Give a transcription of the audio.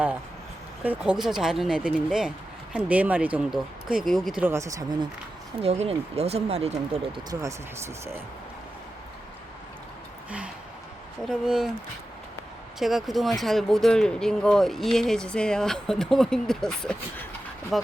그래서 거기서 자는 애들인데 한 4마리 정도. 그러니까 여기 들어가서 자면은 한 여기는 6마리 정도라도 들어가서 잘 수 있어요. 하, 여러분, 제가 그동안 잘 못 올린 거 이해해 주세요. 너무 힘들었어요. 막.